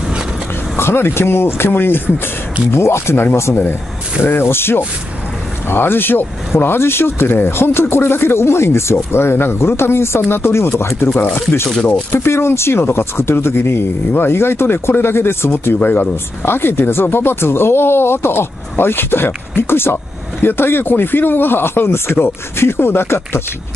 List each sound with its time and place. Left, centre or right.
0.7 s speech: left
2.7 s speech: left
4.2 s speech: left
11.3 s speech: left
12.1 s speech: left
15.8 s speech: left
16.4 s speech: left